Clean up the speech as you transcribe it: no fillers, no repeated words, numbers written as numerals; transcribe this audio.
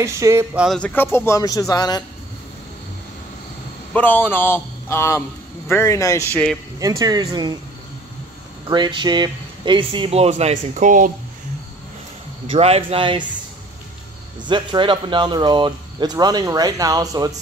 Shape. There's a couple blemishes on it, but all in all, very nice shape. Interior's in great shape. AC blows nice and cold. Drives nice. Zips right up and down the road. It's running right now, so it's